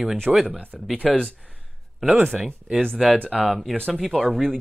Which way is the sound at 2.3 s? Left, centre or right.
Centre.